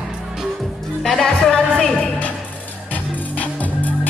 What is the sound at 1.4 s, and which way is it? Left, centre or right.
Music, centre.